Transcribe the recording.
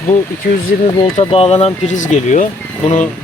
Bu 220 volta bağlanan priz geliyor. Bunu